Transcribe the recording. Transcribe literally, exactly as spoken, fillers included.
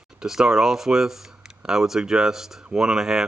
To start off with, I would suggest one and a half.